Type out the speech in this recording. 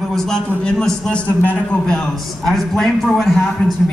But was left with endless list of medical bills. I was blamed for what happened to me.